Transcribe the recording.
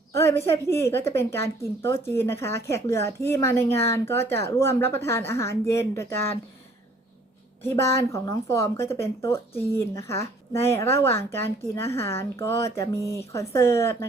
เอ้ยไม่ใช่พิธีก็จะเป็นการกินโต๊ะจีนนะคะ แขกเหรื่อที่มาในงานก็จะร่วมรับประทานอาหารเย็นโดยการ ที่บ้านของน้องฟอร์มก็จะเป็นโต๊ะจีนนะคะ ในระหว่างการกินอาหารก็จะมีคอนเสิร์ตนะ